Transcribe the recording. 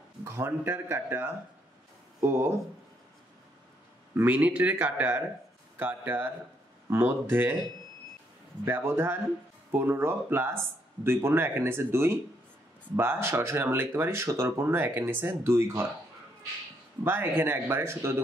ঘন্টার কাঁটা ও মিনিটের কাঁটার মধ্যে ব্যবধান 15 প্লাস 2.1-এর নিচে 2, বা সরাসরি আমরা লিখতে পারি 17.1-এর নিচে 2 ঘর, বা এখানে একবারে 17।